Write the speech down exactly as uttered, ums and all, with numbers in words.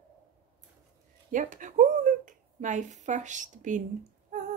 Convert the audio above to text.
Yep. Oh, look, my first bean.